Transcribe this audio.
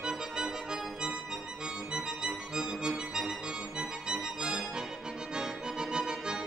(no speech)